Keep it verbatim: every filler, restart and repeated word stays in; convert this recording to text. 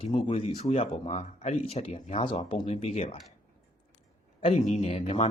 ဒီမိုကရေစီအစိုးရပေါ်မှာအဲ့ဒီအချက်တွေကများစွာပုံသွင်းပေးခဲ့ပါတယ်။အဲ့ဒီနည်းနဲ့မြန်မာ။